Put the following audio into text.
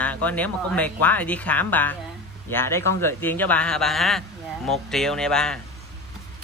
Có nếu mà có mệt quá thì đi khám bà. Dạ đây con gửi tiền cho bà hả bà ha? 1 triệu này bà.